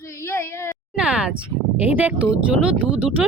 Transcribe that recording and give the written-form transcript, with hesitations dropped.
নাচ, এই দেখ তোর জন্য দুটো।